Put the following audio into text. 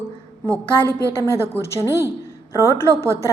ముక్కాలిపీట మీద కూర్చుని రోట్లో.